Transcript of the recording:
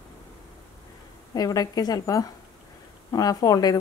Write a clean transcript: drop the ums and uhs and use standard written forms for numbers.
ഇവിടേക്ക് ചിലപ്പോൾ നമ്മൾ ഫോൾഡ് ചെയ്ത്.